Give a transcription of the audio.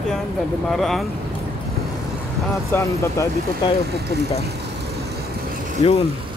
Yan, na dumaraan. At saan ba tayo? Dito tayo pupunta. Yun.